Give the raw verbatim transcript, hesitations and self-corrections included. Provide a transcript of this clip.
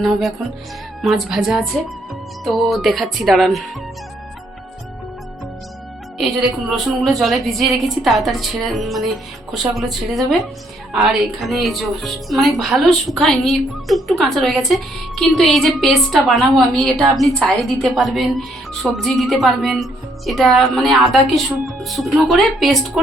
হবে এখন মাছ ভাজা আছে, তো দেখাচ্ছি, দাঁড়ান। এই যে দেখুন, রসুনগুলো জলে ভিজিয়ে রেখেছি, তাড়াতাড়ি ছেড়ে মানে খোসাগুলো ছেড়ে যাবে। আর এখানে এই যে মানে ভালো শুকায়নি, একটু একটু কাঁচা রয়ে গেছে, কিন্তু এই যে পেস্টটা বানাবো আমি, এটা আপনি চায়ে দিতে পারবেন, সবজি দিতে পারবেন। এটা মানে আদাকে শুকনো করে পেস্ট করে।